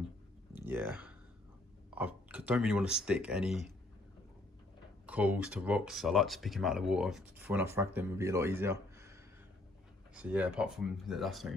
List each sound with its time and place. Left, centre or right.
0.6 s speech: centre
5.0 s speech: centre
10.1 s speech: centre